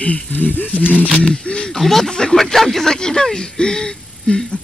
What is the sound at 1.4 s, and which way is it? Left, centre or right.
Speech, left.